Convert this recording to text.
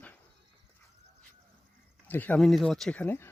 দেখি আমি নিতে পারছি এখানে।